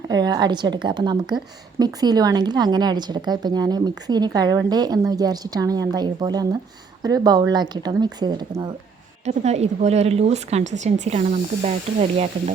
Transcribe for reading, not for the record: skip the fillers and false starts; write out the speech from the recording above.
അടിച്ചെടുക്കുക. അപ്പോൾ നമുക്ക് മിക്സിയിൽ വേണമെങ്കിൽ അങ്ങനെ അടിച്ചെടുക്കാം. ഇപ്പോൾ ഞാൻ മിക്സി ഇനി കഴുകണ്ടേ എന്ന് വിചാരിച്ചിട്ടാണ് ഞാൻ ഇതുപോലെ ഒന്ന് ഒരു ബൗളിലാക്കിയിട്ടൊന്ന് മിക്സ് ചെയ്തെടുക്കുന്നത്. അപ്പോൾ ഇതുപോലെ ഒരു ലൂസ് കൺസിസ്റ്റൻസിയിലാണ് നമുക്ക് ബാറ്റർ റെഡിയാക്കേണ്ടത്.